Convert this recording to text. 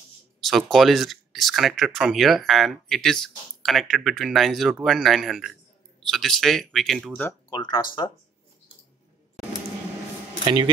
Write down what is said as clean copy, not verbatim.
So call is disconnected from here and it is connected between 902 and 900. So this way we can do the call transfer. And you